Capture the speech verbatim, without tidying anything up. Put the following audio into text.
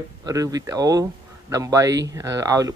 ឬវីដេអូដើម្បីឲ្យលោក។